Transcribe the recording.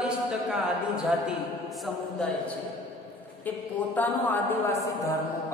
20% આદિજાતિ સમુદાય છે એ પોતાનો આદિવાસી ધર્મ.